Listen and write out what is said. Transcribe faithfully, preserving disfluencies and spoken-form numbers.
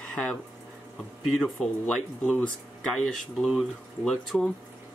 Have a beautiful light blue, skyish blue look to them.